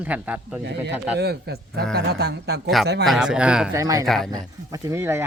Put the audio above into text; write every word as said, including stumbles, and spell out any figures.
แท่นตัดตัวนี้จะเป็นแท่นตัด เออก็ทำการเอาต่างต่างกบ ครับ สายใหม่ ตั้ง ครับ อ่า กบสายไหมนะครับ คล้ายๆแม่น มันจะมีระยะ